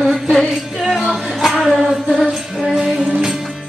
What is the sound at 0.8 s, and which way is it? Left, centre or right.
Music, centre.